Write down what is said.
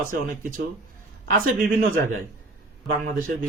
আছে, অনেক কিছু আছে বিভিন্ন জায়গায় বাংলাদেশের।